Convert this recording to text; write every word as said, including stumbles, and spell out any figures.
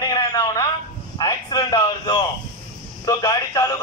என்ன ஆகும்னா ஆக்சிடென்ட் ஆகுறதும். तो गाड़ी चालू.